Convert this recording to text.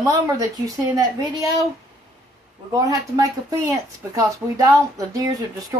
Lumber that you see in that video, we're going to have to make a fence because we don't, the deers are destroying.